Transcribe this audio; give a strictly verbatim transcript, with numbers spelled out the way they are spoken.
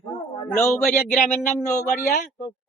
নৌবাড়িয়া গ্রামের নাম নৌবাড়িয়া।